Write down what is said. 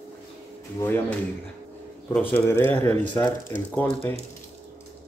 Y voy a medirla. Procederé a realizar el corte.